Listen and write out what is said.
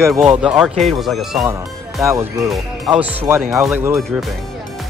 Good. Well, the arcade was like a sauna. That was brutal. I was sweating. I was like literally dripping.